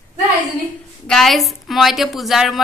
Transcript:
Guys, মই এতিয়া পূজাৰ ৰুমত।